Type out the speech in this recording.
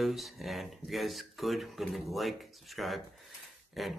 And if you guys could, go leave a like, subscribe, and